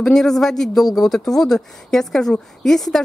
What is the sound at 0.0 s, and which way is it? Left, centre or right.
Speech, centre.